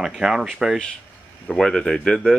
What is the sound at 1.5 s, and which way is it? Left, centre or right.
Speech, centre.